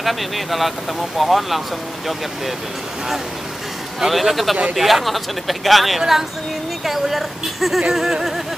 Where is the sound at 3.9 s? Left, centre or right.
Centre.